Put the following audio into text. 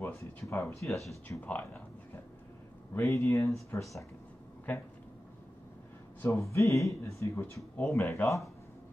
Well, see, 2 pi over t, that's just 2 pi now. Okay. Radians per second, okay? So V is equal to omega.